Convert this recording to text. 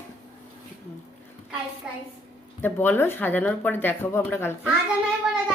Guys, guys. তা বলো, সাজানোর পরে দেখাবো আমরা কালকে। সাজানোর পরে।